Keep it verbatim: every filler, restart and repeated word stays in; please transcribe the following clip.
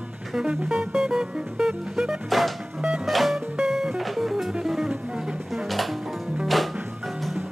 (no speech)